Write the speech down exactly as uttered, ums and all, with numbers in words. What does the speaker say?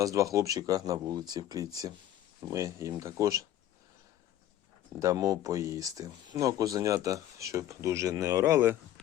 Нас два хлопчика на вулиці в клітці. Ми їм також дамо поїсти. Ну, а козенята, щоб дуже не орали.